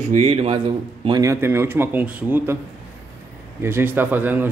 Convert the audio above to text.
Joelho, mas amanhã tem minha última consulta. E a gente está fazendo.